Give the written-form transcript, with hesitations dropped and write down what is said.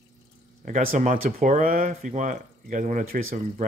I got some Montipora. If you guys want to trade some